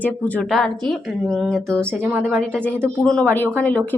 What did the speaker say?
যে পুজোটা আর কি। তো সেজমাদের বাড়িটা যেহেতু পুরনো বাড়ি, ওখানে লক্ষ্মী।